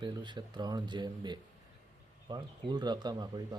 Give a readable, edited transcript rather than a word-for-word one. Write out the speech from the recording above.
આપેલું છે 3:2, પણ કુલ રકમ આપણી પાસે.